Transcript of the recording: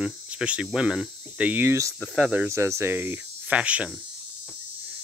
Especially women, they use the feathers as a fashion.